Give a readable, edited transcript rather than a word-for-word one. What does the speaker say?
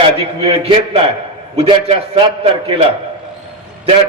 अधिक वेळ घेत नाही. उद्याच्या 7 तारखेला त्या.